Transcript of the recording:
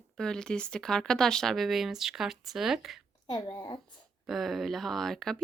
Böyle dizdik arkadaşlar, bebeğimizi çıkarttık. Evet. Böyle harika.